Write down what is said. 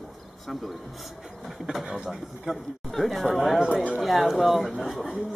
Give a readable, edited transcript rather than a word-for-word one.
It's unbelievable. Well done. Good for you. Yeah, well.